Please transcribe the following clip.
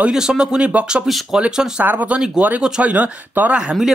अहिलेसम्म कुनै box office collection सार्वजनिक गरेको छैन, तर हामीले।